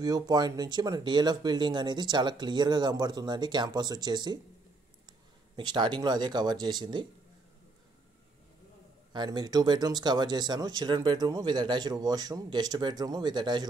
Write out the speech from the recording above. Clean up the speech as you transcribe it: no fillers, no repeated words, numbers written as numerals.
View point నుంచి మనకి DLF building అనేది చాలా క్లియర్గా కనబడుతుందండి. క్యాంపస్ వచ్చేసి మీకు స్టార్టింగ్లో అదే కవర్ చేసింది. అండ్ మీకు 2 బెడ్రూమ్స్ కవర్ చేశాను. Children bedroom with attached washroom, guest bedroom with attached.